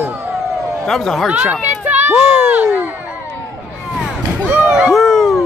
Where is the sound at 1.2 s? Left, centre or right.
Centre.